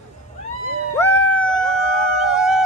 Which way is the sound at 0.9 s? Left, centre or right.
Centre.